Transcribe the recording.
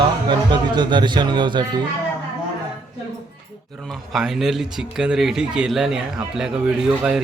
गणपतीचं दर्शन घेऊसाठी. तर ना finally chicken ready केला नाही आपल्या का व्हिडिओ काय.